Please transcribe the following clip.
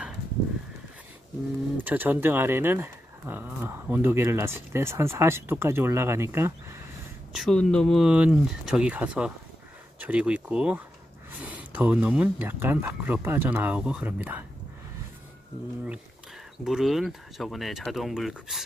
저 전등 아래는 온도계를 놨을 때 한 40도까지 올라가니까 추운 놈은 저기 가서 저리고 있고 더운 놈은 약간 밖으로 빠져나오고 그럽니다. 물은 저번에 자동물 급수.